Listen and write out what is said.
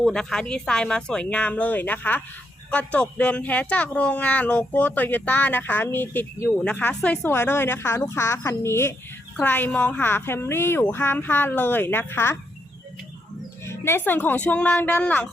นะคะ ดีไซน์มาสวยงามเลยนะคะ กระจกเดิมแท้จากโรงงานโลโก้โตโยต้านะคะ มีติดอยู่นะคะ สวยๆเลยนะคะ ลูกค้าคันนี้ ใครมองหาแคมรี่อยู่ห้ามพลาดเลยนะคะ ในส่วนของช่วงล่างด้านหลัง